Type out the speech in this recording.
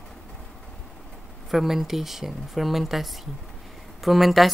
Fermentation, fermentasi. Fermentasi.